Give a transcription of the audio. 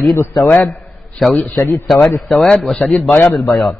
السواد، شديد سواد السواد، وشديد بياض البياض.